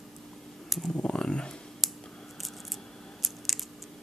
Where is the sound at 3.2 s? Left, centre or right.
Centre.